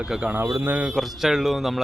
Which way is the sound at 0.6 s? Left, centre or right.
Right.